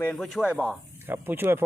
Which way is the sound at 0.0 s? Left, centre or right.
Centre.